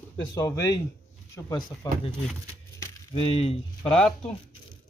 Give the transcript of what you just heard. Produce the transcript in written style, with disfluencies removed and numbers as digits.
Pessoal, veio, deixa eu pôr essa faca aqui. Veio prato.